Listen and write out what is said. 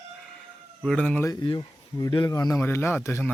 വീട് നിങ്ങൾ ഈ വീഡിയോയിൽ കാണുന്ന മാതിരിയല്ല, അത്യാവശ്യം.